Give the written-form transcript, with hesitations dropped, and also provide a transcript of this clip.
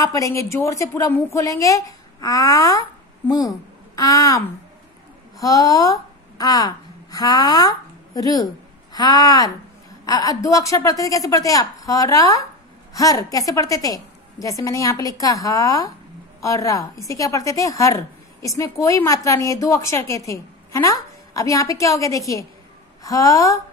पढ़ेंगे, जोर से पूरा मुंह खोलेंगे। आ म आम, ह आ हा र हार। दो अक्षर पढ़ते थे, कैसे पढ़ते आप? हरा हर, कैसे पढ़ते थे? जैसे मैंने यहाँ पे लिखा हा और रा, इसे क्या पढ़ते थे? हर। इसमें कोई मात्रा नहीं है, दो अक्षर के थे, है ना। अब यहाँ पे क्या हो गया देखिए, ह।